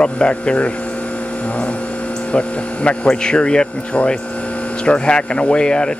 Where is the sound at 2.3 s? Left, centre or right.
Left.